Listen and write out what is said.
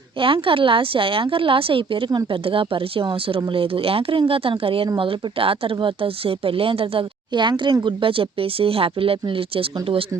Anchor Lasya. Anchor Lasya ఈ పేరుకి మనం పెద్దగా పరిచయం అవసరం లేదు. యాంకరింగ్గా తన కెరియర్ని మొదలుపెట్టి ఆ తర్వాత పెళ్ళైన తర్వాత anchoring good bye చెప్పేసి హ్యాపీ లైఫ్ని లీడ్ చేసుకుంటూ వస్తుంది.